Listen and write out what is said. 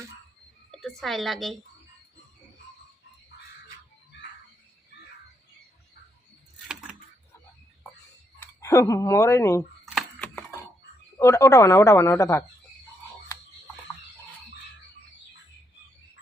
একটু ছাই লাগে। মরেনি। ওটা বানা, ওটা বানা, ওটা থাক।